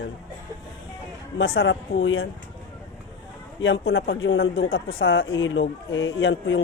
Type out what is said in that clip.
Masarap po yan. Yan po na pag yung nandun ka po sa ilog, eh, yan po yung